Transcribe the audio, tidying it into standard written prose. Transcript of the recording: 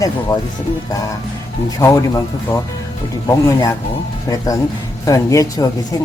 그거 어디 있습니까? 겨울이면 그거 우리 먹느냐고 그랬던 그런 옛 추억이.